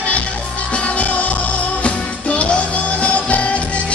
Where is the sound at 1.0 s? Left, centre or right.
Left.